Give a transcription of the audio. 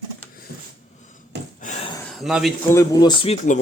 Навіть коли було світло,